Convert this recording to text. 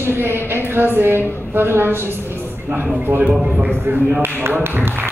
Écrasés par l'injustice. نحن الطالبات الفلسطينيات نود.